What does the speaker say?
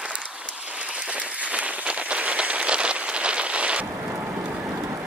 (no speech)